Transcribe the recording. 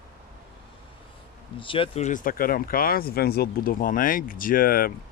Widzicie, tu już jest taka ramka z węzy odbudowanej, gdzie